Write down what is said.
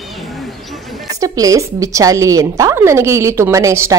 Next place ಬಿಚಾಲಿ ಅಂತ. ನನಗೆ ಇಲ್ಲಿ ತುಂಬಾನೇ ಇಷ್ಟ.